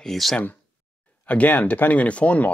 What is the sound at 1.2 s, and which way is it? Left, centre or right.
Speech, left.